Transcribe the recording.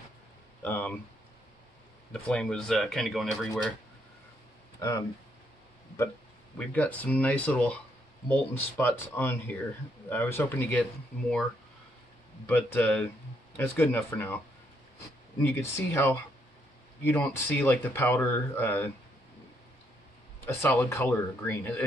The flame was kind of going everywhere. But we've got some nice little molten spots on here. I was hoping to get more, but that's good enough for now. And you can see how you don't see like the powder a solid color of green.